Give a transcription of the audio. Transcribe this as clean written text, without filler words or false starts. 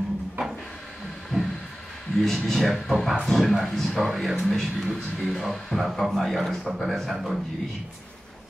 Jeśli się popatrzy na historię myśli ludzkiej od Platona i Arystotelesa do dziś,